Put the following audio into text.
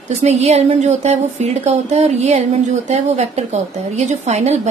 तो इसमें ये एलिमेंट जो होता है वो फील्ड का होता है और ये एलिमेंट जो होता है वो वेक्टर का होता है। और ये जो फाइनल।